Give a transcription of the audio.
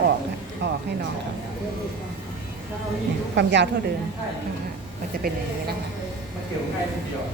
ออกให้น้องเขา ความยาวเท่าเดิม มันจะเป็นอย่างนี้นะคะ มันเกี่ยวง่ายทีเดียว